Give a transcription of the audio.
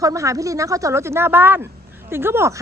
คนมาหาพี่ลินนะเขาจอดรถอยู่หน้าบ้านลินก็บอก